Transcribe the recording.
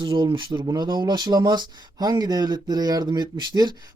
Olmuştur. Buna da ulaşılamaz. Hangi devletlere yardım etmiştir?